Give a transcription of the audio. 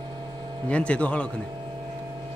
你这多好了可能。